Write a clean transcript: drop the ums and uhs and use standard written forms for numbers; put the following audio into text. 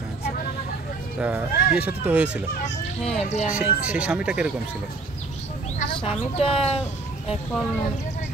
আচ্ছা, তা বিয়ের সাথে তো হয়েছিল? হ্যাঁ, বিয়ে হয়েছিল। সেই স্বামীটা কিরকম ছিল? স্বামীটা এখন।